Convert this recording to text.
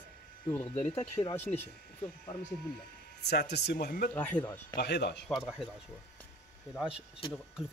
Iwḍeɣ-d danita ak 11 nican. Ufiɣ pharmacie tbelleɛ. Ssaɛet a Si Muḥemmed? Ɣa 11. Ɣa 11. Ɣa 11, wah. 11, cini qel.